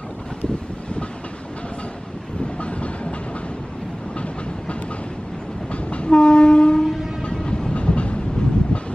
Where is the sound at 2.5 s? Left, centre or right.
Left.